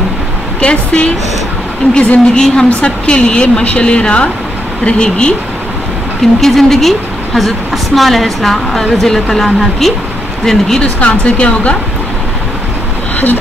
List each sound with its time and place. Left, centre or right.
0.6 s a woman's voice: left
6.4 s a woman's voice: centre
10.8 s a woman's voice: left